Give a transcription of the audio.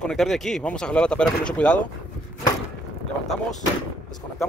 Conectar de aquí. Vamos a jalar la tapera con mucho cuidado. Levantamos, desconectamos.